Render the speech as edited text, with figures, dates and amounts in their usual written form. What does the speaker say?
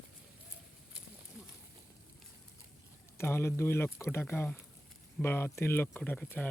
তাহলে 2 লক্ষ টাকা বা 3 লক্ষ টাকা।